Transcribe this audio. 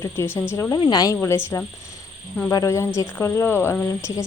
একটু টিউশন ছিল বলে আমি নাই বলেছিলাম, বাট ও যখন জেদ করলো আমি বললাম ঠিক আছে।